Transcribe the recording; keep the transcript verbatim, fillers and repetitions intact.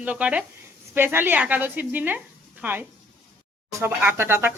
করে, স্পেশালি একাদশীর দিনে খায়। সব আতা টাতা।